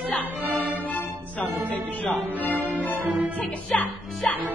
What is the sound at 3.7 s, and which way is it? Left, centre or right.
Speech, left.